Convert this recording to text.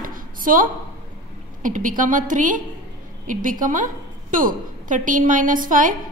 So it become a 3, it become a 2. 13 minus 5.